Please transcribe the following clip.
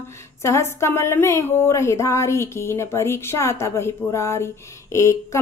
सहस कमल में हो रहे धारी, कीन परीक्षा तब ही पुरारी। एक।